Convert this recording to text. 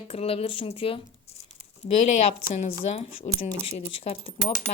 Kırılabilir çünkü böyle yaptığınızda şu ucundaki şeyi de çıkarttık mı hop.